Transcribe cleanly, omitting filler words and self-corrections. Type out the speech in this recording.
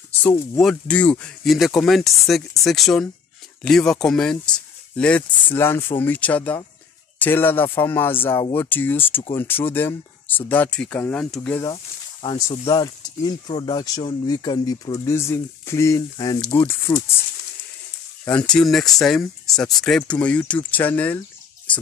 So what do you, in the comment section, leave a comment. Let's learn from each other. Tell other farmers what you use to control them so that we can learn together, and so that in production we can be producing clean and good fruits. Until next time, subscribe to my YouTube channel.